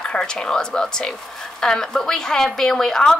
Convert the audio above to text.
Her channel as well too. But we all